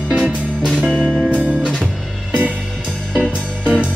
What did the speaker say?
(no speech)